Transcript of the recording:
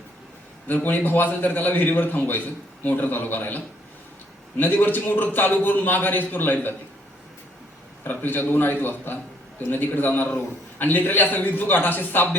जर कोणी भाऊ असेल तर त्याला विहिरीवर थांबवायचं मोटर चालू करायला. नदीवरची मोटर चालू करून माघारी येस्तोवर लाईट जाते. रात्रीच्या 2-2:30 वाजता तो नदीकडे जाणारा रोड आणि लिटरली असा विजूकाठ असे साप.